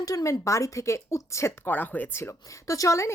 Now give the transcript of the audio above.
Cantonment বাড়ি থেকে উচ্ছেদ করা হয়েছিল। তো চলেন।